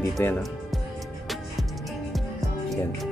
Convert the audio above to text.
Dito yan, oh. Yan.